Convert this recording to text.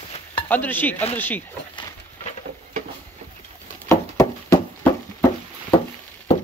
Under the sheet, under the sheet.